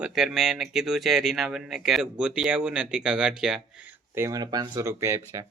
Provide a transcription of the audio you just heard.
અત્યારે મેં એને કીધું છે રીનાબેનને કે ગોતી આવું ને તીખા ગાંઠિયા, તો એ મને 500 રૂપિયા આપશે.